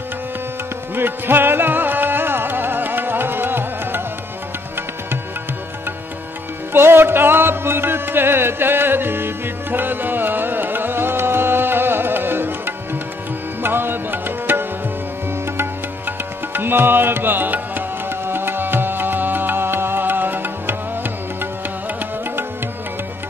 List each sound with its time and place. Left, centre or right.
0.9 s music: right
6.7 s music: right